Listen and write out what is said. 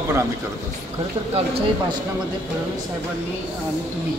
पण आम्ही करत असतो. खरं तर कालच्याही भाषणामध्ये फडणवीस साहेबांनी आणि तुम्ही.